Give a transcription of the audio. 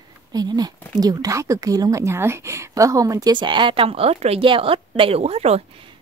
Đây nữa nè, nhiều trái cực kỳ luôn cả nhà ơi. Bữa hôm mình chia sẻ trồng ớt rồi gieo ớt đầy đủ hết rồi.